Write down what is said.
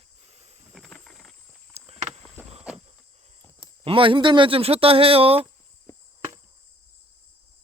엄마 힘들면 좀 쉬었다 해요.